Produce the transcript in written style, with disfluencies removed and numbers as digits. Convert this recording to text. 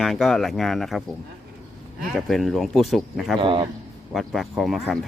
งานก็หลายงานนะครับผม จะเป็นหลวงปู่สุขนะครับผมวัดปากคลองมะขาม